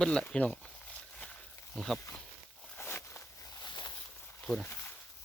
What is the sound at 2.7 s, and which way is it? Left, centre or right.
Walk, left.